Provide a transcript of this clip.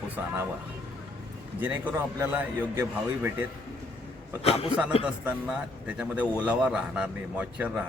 कापूस आणावा, जेणेकरून आपल्याला योग्य भावही भेटेल. पण कापूस आणत असताना त्याच्यामध्ये ओलावा राहणार नाही, मॉइश्चर राहणार.